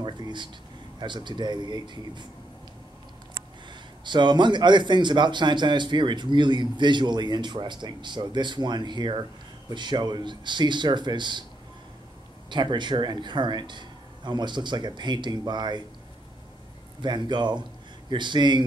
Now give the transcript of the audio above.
Northeast as of today, the 18th. So among the other things about Science Ionosphere, it's really visually interesting. So this one here, which shows sea surface temperature and current, almost looks like a painting by Van Gogh. You're seeing